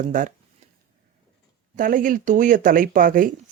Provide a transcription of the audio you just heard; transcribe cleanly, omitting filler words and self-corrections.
இருந்தார். தலையில் தூய தலைப்பாகை,